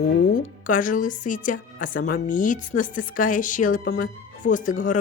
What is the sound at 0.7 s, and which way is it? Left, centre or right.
A woman's voice, left.